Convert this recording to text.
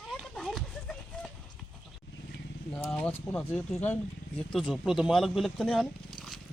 आवाज कोणाचा येतोय काय नाही? एक तर झोपलो तर मालक बिलक तर नाही आलं.